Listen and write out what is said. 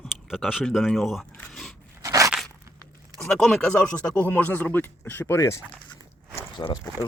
Така шильда на нього. Знакомий казав, що з такого можна зробити шипорез. Зараз покажу.